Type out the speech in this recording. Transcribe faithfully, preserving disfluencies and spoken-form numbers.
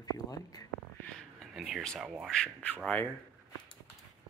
If you like. And then here's that washer and dryer.